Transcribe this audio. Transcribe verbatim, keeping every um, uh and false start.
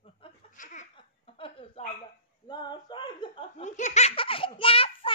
Sada. Lasada. Lasa.